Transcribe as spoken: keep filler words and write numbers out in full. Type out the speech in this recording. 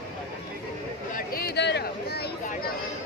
इधर.